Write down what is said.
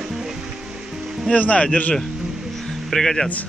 Не знаю, держи. Пригодятся.